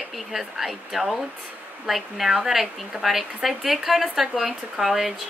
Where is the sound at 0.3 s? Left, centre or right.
Centre.